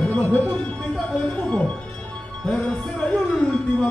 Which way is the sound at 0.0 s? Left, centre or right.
Left.